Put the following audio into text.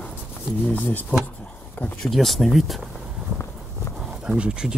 И здесь просто как чудесный вид, также чудесный.